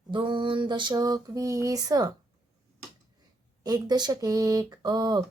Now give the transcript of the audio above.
2 दशक 20, 1 दशक 1 अक.